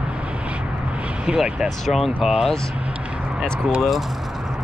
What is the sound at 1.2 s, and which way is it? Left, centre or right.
Speech, centre.